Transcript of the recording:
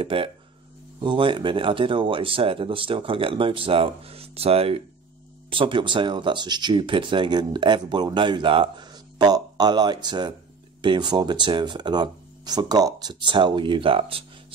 A bit, oh, wait a minute, I did all what he said and I still can't get the motors out. So some people say, oh, that's a stupid thing and everybody will know that, but I like to be informative and I forgot to tell you that.